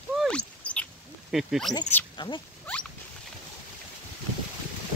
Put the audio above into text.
Uy. Ame, ame.